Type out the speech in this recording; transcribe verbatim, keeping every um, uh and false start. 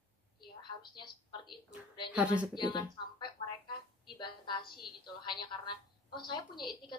Ya, harusnya seperti itu. Dan jangan, Harusnya seperti itu. Jangan sampai mereka dibatasi gitu loh, hanya karena oh saya punya itikad.